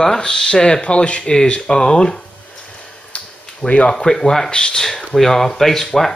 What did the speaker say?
Glass polish is on. We are quick waxed. We are base waxed.